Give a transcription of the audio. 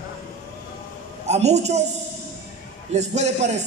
A muchos les puede parecer.